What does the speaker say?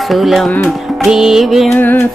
దీవించు.